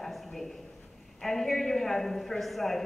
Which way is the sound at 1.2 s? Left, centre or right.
Centre.